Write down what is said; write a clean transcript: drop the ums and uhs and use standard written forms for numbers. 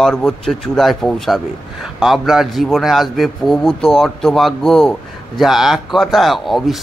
সর্বোচ্চ চূড়ায় পৌঁছাবে। আপনার জীবনে আসবে প্রভূত অর্থভাগ্য, যা এক কথায়।